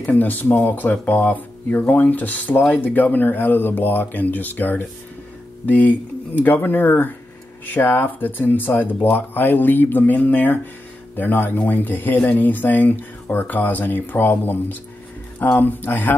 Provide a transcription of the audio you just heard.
Taking the small clip off, you're going to slide the governor out of the block and discard it. The governor shaft that's inside the block, I leave them in there. They're not going to hit anything or cause any problems. I have